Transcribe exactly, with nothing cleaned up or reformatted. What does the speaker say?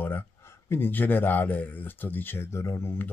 Quindi in generale sto dicendo, non un